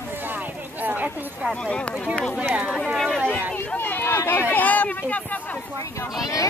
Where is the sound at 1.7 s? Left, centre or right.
Centre.